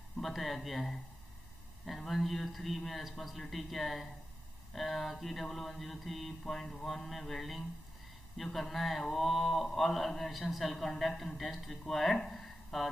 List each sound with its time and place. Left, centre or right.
0.2 s speech: centre
2.0 s speech: centre
6.6 s speech: centre
7.1 s speech: centre
12.3 s a sound: centre